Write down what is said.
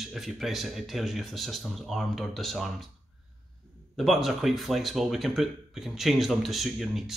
If you press it, it tells you if the system's armed or disarmed. The buttons are quite flexible. We can change them to suit your needs.